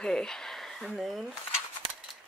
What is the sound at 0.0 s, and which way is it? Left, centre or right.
Speech, centre.